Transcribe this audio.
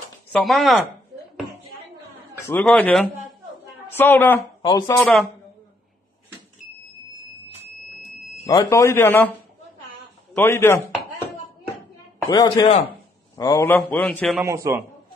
少慢啊！10块钱，瘦的，好瘦的，来多一点呢，多一点，不要切啊！好了，不用切那么爽。